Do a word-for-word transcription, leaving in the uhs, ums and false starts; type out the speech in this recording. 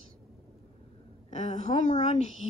Uh, home run.